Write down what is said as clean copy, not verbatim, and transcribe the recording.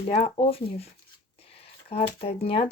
Для овнів. Карта дня.